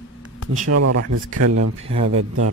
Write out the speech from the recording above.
إن شاء الله راح نتكلم في هذا الدرس.